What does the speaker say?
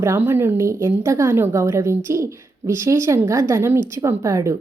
బ్రాహ్మణుణ్ణి ఎంతగానో గౌరవించి విశేషంగా ధనం ఇచ్చి పంపాడు.